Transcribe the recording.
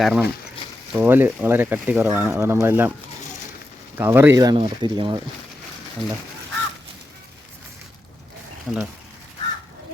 കാരണം തോല് വളരെ കട്ടി കുറവാണ്. അത് നമ്മളെല്ലാം കവർ ചെയ്താണ് നിർത്തിയിരിക്കുന്നത്. കണ്ടോ കണ്ടോ.